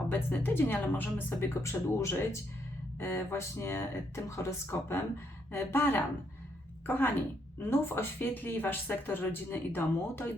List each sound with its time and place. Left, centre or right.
0.1 s speech: left
1.6 s speech: left
3.0 s speech: left